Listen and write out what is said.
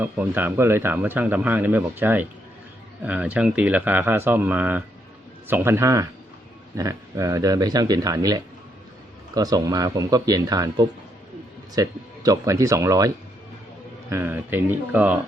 ผมถามก็เลยถามว่าช่างทำห้างได้ไหมบอกใช่ ช่างตีราคาค่าซ่อมมา 2,500นะฮะเดินไปให้ช่างเปลี่ยนถ่านนี่แหละ ก็ส่งมาผมก็เปลี่ยนถ่านปุ๊บ เสร็จจบกันที่200ทีนี้ก็